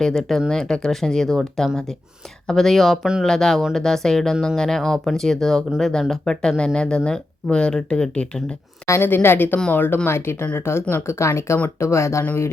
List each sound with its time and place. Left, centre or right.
0.0 s speech: centre
9.0 s a woman's voice: left
10.1 s speech: left
11.0 s speech: left